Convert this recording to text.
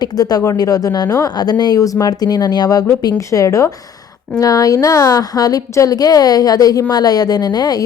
ತಗೊಂಡಿರೋದು ನಾನು, ಅದನ್ನೇ ಯೂಸ್ ಮಾಡ್ತೀನಿ ನಾನು ಯಾವಾಗಲೂ, ಪಿಂಕ್ ಶೇಡು. ಇನ್ನು ಲಿಪ್ ಜೆಲ್ಗೆ ಅದೇ ಹಿಮಾಲಯದೇನೆ.